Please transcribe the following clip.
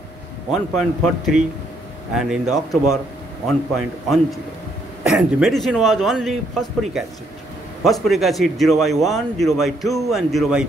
1.43 and in the October 1.10. The medicine was only phosphoric acid. Phosphoric acid 0 by 1, 0 by 2 and 0 by